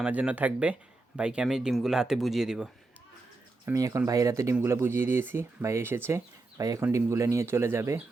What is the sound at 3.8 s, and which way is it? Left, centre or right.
Speech, right.